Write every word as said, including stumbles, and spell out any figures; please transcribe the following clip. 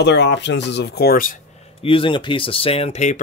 Other options is, of course, using a piece of sandpaper.